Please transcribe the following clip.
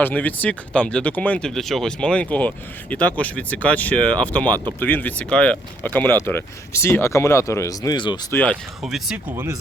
Відсік там для документів, для чогось маленького, і також відсікач автомат, тобто він відсікає акумулятори. Всі акумулятори знизу стоять у відсіку, вони.